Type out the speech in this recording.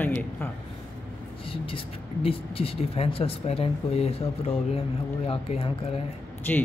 हाँ। जिस defence aspirant को ये सब प्रॉब्लम है वो आके यहाँ कराए। जी।